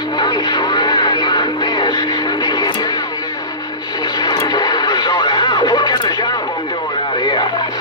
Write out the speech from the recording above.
I'm trying my best to get down there. Arizona. What kind of job I'm doing out here?